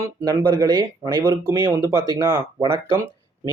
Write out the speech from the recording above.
நண்பர்களே, அனைவருக்குமே வந்து பார்த்தீங்கன்னா வணக்கம்.